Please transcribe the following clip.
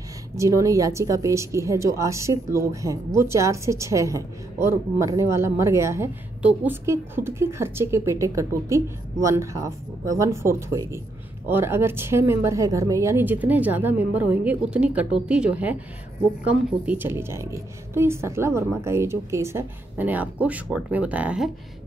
जिन्होंने याचिका पेश की है, जो आश्रित लोग हैं वो 4 से 6 हैं और मरने वाला मर गया है, तो उसके खुद के खर्चे के पेटे कटौती 1/4 होएगी। और अगर 6 मेंबर है घर में, यानी जितने ज़्यादा मेंबर होंगे उतनी कटौती जो है वो कम होती चली जाएंगी। तो ये सरला वर्मा का ये जो केस है मैंने आपको शॉर्ट में बताया है।